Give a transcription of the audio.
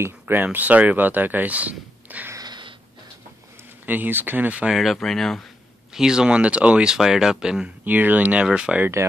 Grams. Sorry about that, guys. And he's kind of fired up right now. He's the one that's always fired up and usually never fired down.